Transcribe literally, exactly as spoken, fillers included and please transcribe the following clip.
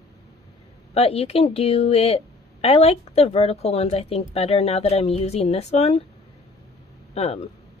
But you can do it. I like the vertical ones, I think, better now that I'm using this one. Um,